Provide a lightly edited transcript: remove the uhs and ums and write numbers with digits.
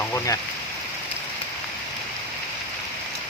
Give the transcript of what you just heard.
องคนไง